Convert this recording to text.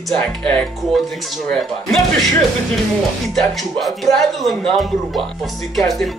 Итак, кодекс рэпа. Напиши это дерьмо! Итак, чувак, правило number one. После каждой